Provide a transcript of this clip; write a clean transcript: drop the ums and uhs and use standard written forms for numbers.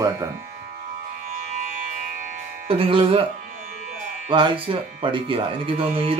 പാട്ടാണ്. അപ്പം നിങ്ങളിത് വായിച്ച് പഠിക്കുക. എനിക്ക് തോന്നുന്നു ഈ